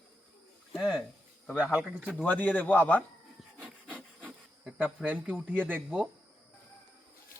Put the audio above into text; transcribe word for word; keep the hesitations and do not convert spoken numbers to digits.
হ্যাঁ, তবে হালকা কিছু ধোয়া দিয়ে দেবো। আবার একটা ফ্রেমকে উঠিয়ে দেখব।